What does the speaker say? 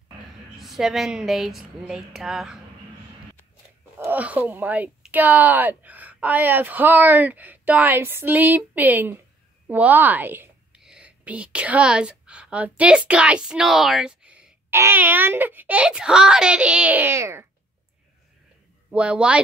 7 days later. Oh my god, I have hard time sleeping. Why? Because of this guy snores and it's hot in here. Well, why?